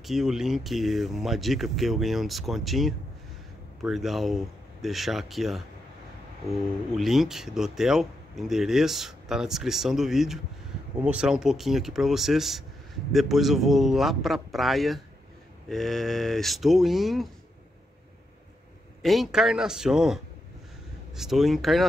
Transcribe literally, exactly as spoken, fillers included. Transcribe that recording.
Aqui o link, uma dica, porque eu ganhei um descontinho por dar o, deixar aqui, ó, o, o link do hotel, endereço, tá na descrição do vídeo. Vou mostrar um pouquinho aqui pra vocês. Depois eu vou lá pra praia. É, estou em Encarnação. Estou em Encarnação.